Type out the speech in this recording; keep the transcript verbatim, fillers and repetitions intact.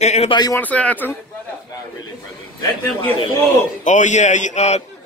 Anybody you want to say hi to? Not really, brother. Let them get full. Oh yeah, uh,